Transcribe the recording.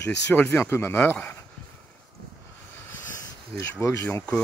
J'ai surélevé un peu ma mare et je vois que j'ai encore